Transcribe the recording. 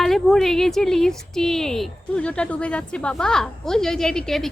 গালে ভরে গেছে লিপস্টিক। সূর্যটা ডুবে যাচ্ছে বাবা, ওই যে এদিকে এদিকে।